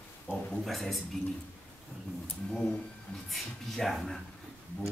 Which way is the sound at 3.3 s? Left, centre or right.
Centre.